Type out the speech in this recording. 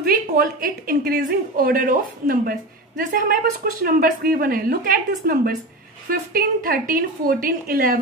We call it increasing order of numbers. जैसे हमारे पास कुछ नंबर्स गिवन है, look at this numbers 15, 13, 14, 11।